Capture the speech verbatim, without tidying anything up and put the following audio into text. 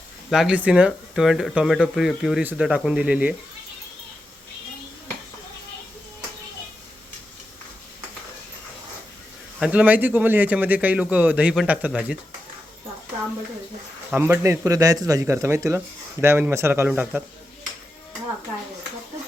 लागलीच तिनं tomato tomato प्यु प्युरीसुद्धा टाकून दिलेली आहे. आणि तुला माहिती आहे कोमल, ह्याच्यामध्ये काही लोक दही पण टाकतात भाजीत. आंबट होईल. आंबट नाही, पुरं दह्याचंच भाजी करतात, माहिती तुला? दह्यामध्ये मसाला घालून टाकतात. हा, काय फक्त.